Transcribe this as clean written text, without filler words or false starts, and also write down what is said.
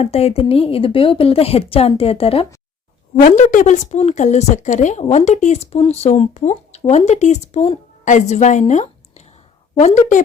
ಮಾಡ್ತಾ ಇದ್ದೀನಿ. ಇದು ಬೇವು ಬೆಲ್ಲದ ಹೆಚ್ಚ ಅಂತ ಹೇಳ್ತಾರೆ. 1 ಟೇಬಲ್ ಸ್ಪೂನ್ ಕಲ್ಲು ಸಕ್ಕರೆ, 1 ಟೀ ಸ್ಪೂನ್ ಸೋಂಪು, 1 ಟೀ ಸ್ಪೂನ್ ಅಜ್ವೈನ್, 1.